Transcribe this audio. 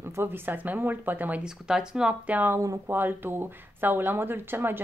Vă visați mai mult, poate mai discutați noaptea unul cu altul sau la modul cel mai